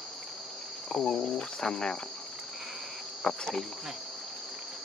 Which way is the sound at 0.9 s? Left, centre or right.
Centre.